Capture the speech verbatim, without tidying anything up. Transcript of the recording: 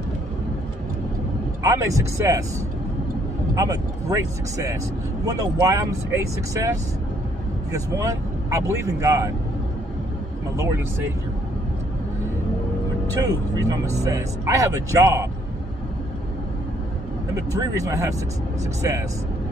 I'm a success. I'm a great success. You wanna know why I'm a success? Because one, I believe in God, my Lord and Savior. Number two, the reason I'm a success, I have a job. Number three reason I have su- success,